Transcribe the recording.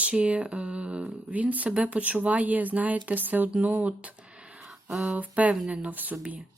Він себе почуває, знаєте, все одно от, впевнено в собі.